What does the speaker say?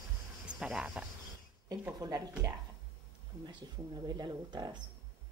Sparata. E poi fu la ritirata. Ma ci fu una bella lotta.